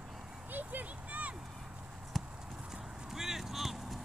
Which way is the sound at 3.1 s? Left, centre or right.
Centre.